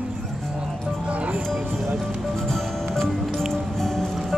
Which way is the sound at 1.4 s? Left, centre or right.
Centre.